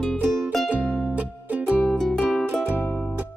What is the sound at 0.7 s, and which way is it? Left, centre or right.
Music, right.